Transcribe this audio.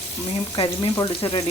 കരിമീൻ പൊള്ളിച്ച് റെഡി.